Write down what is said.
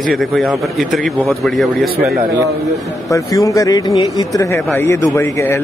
ये देखो यहाँ पर इत्र की बहुत बढ़िया बढ़िया स्मेल आ रही है। परफ्यूम का रेट नहीं है, इत्र है भाई ये दुबई के।